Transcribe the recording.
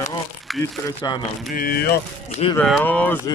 I srećan nam bio, živeo, živeo.